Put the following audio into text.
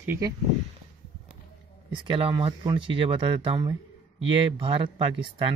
ठीक है, इसके अलावा महत्वपूर्ण चीज़ें बता देता हूँ मैं। ये भारत पाकिस्तान।